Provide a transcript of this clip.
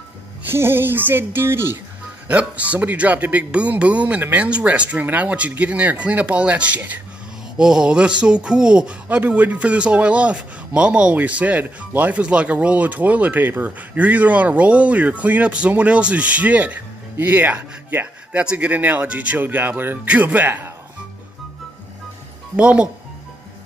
He said duty. Oh, somebody dropped a big boom boom in the men's restroom, and I want you to get in there and clean up all that shit. Oh, that's so cool. I've been waiting for this all my life. Mom always said life is like a roll of toilet paper. You're either on a roll or you're cleaning up someone else's shit. Yeah, that's a good analogy, Chode Gobbler. Kabow. Mama.